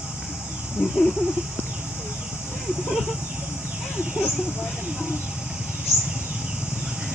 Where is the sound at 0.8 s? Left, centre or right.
Right.